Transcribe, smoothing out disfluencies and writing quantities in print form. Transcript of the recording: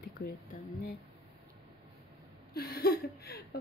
てくれたね。